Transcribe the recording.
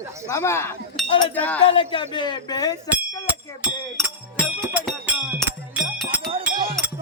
மாமா. அட சக்கலக்க baby, சக்கலக்க baby, love பண்ண.